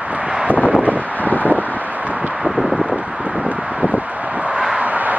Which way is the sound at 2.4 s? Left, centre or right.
Centre.